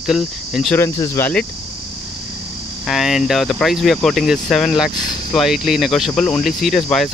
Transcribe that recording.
Insurance is valid, and the price we are quoting is 7 lakhs, slightly negotiable. Only serious buyers.